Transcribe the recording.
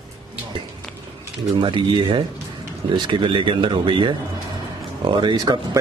बीमारी ये है जो इसके गले के अंदर हो गई है और इसका।